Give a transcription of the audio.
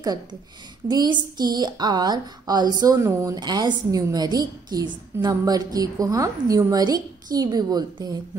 करते। These key are also known as numeric keys. Number key को हम numeric की भी बोलते हैं।